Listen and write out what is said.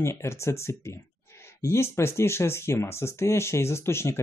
РЦ-цепи. Есть простейшая схема, состоящая из источника.